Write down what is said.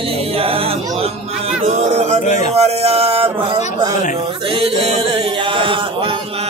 Ya Muhammadu. Nuru anwar ya Muhammadu. Sayyidina ya Muhammadu.